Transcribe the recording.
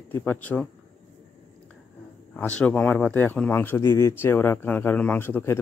দেখতেই পাচ্ছ আশরফ আমার পাতে এখন মাংস দিয়ে দিচ্ছে ওরা, কারণ মাংস তো খেতে।